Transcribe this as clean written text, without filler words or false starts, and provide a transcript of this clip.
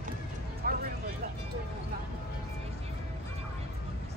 Our room was up.